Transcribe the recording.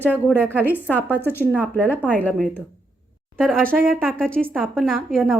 घोड्याखाली सापाचं चिन्ह आपल्याला पाहायला मिळतं. तर अशा या टाकाची स्थापना या.